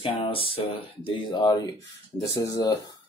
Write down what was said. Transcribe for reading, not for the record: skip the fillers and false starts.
Scanners, this is.